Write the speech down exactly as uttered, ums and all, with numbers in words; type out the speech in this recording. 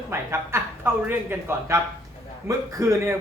ใหม่ครับอ่ะเข้าเรื่องกันก่อนครับ เมื่อคืนเนี่ย